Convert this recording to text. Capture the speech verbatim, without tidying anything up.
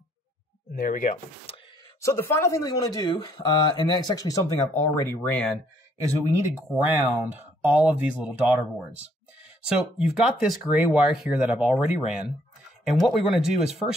And there we go. So the final thing that we wanna do, uh, and that's actually something I've already ran, is that we need to ground all of these little daughter boards. So you've got this gray wire here that I've already ran, and what we're gonna do is first